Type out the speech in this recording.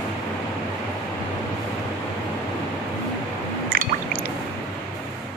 (no speech)